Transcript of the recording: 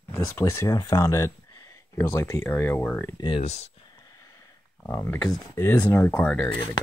This place, if you haven't found it, here's like the area where it is. Because it isn't a required area to go.